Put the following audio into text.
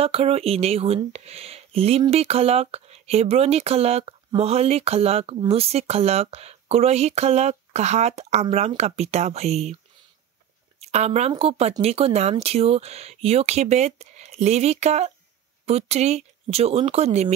खलकहरू यिनै हुन्: लिम्बी खलक, हेब्रोनी खलक, महली खलक, मुसी खलक, कोरही खलक। कहात आम्रामका पिता भए। आम्रामको पत्नीको नाम थियो योखेबेद, लेवीका पुत्री, जो उनको निमित्त।